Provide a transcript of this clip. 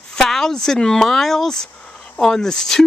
1,000 miles on this